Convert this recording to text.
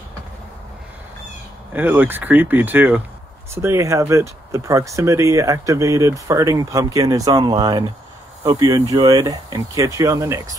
And it looks creepy too. So there you have it. The proximity activated farting pumpkin is online. Hope you enjoyed and catch you on the next